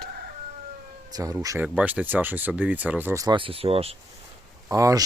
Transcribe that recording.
Ця груша, як бачите, ця щось, от дивіться, розрослася ось аж.